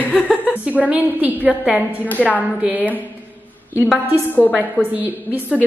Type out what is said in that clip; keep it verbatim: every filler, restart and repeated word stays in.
Sicuramente i più attenti noteranno che il battiscopa è così, visto che